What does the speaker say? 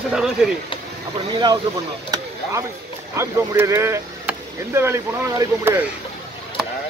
சாப்பிட்டாலும் சரி, அப்புறம் நீ தான் அவசரம் பண்ணணும். ஆஃபீஸ் போக முடியாது, எந்த வேலைக்கு போனாலும் வேலைக்கு போக முடியாது.